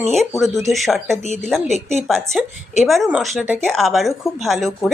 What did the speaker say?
নিয়ে পুরো দুধের সরটা দিয়ে দিলাম, দেখতেই পাচ্ছেন। এবারও মশলাটাকে আবারও খুব ভালো করে।